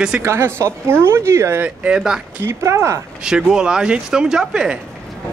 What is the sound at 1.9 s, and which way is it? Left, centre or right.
Speech, centre.